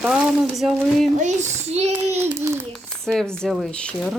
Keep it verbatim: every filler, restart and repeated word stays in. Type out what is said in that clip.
Сметану взяли. Ой, Це взяли ще.